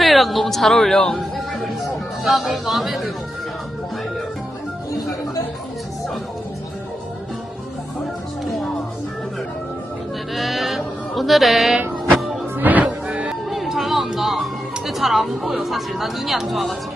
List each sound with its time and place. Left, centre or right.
0.0 s speech: centre
10.3 s sheep: centre
12.5 s music: right
13.5 s music: centre
14.8 s speech: centre